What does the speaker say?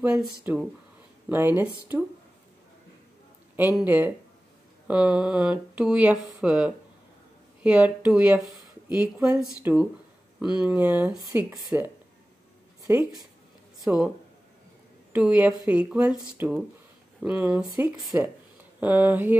Equals to minus 2 and 2f, here 2f equals to 6. So 2f equals to 6. Here.